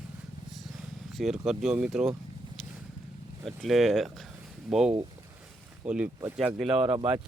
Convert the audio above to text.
Share કરજો મિત્રો. એટલે બહુ ઓલી 50 કિલાવાળા બાજ.